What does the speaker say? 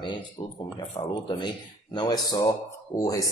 Tudo, como já falou também, não é só o